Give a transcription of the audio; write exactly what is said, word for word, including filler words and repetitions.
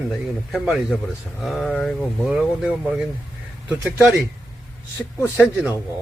이거는 펜만 잊어버렸어. 아이고, 뭐라고 내가 모르겠네. 두 축짜리 십구 센티미터 나오고.